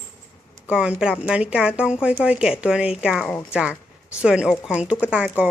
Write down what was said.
ก่อนปรับนาฬิกาต้องค่อยๆ แกะตัวนาฬิกาออกจากส่วนอกของตุ๊กตาก่อน